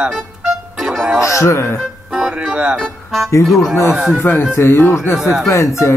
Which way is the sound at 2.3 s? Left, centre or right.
Right.